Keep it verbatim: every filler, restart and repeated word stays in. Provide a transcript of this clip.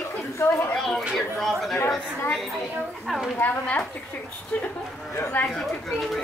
You can go ahead. Oh, you're dropping everything. We have a master church too. Glad you could be here.